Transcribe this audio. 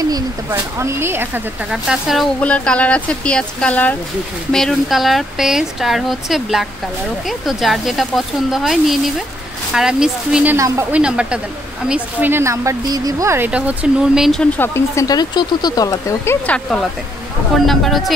নিয়ে নিতে পারেন অনলি 1000 টাকা। তাছাড়া ওগুলোর কালার আছে পেঁয়াজ colour, maroon colour, paste আর হচ্ছে ব্ল্যাক কালার। ওকে, তো যার যেটা পছন্দ হয় নিয়ে নেবেন। আর আমি স্ক্রিনে নাম্বার, ওই নাম্বারটা দেন, আমি স্ক্রিনে নাম্বার দিয়ে দিব। আর এটা হচ্ছে নূর ম্যানশন শপিং সেন্টারের চতুর্থ তলাতে, ওকে, চারতলাতে। ফোন নাম্বার হচ্ছে।